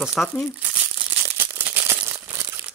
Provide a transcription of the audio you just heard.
Ostatni.